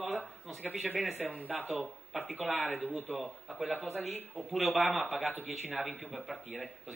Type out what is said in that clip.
Cosa, non si capisce bene se è un dato particolare dovuto a quella cosa lì, oppure Obama ha pagato 10 navi in più per partire, così.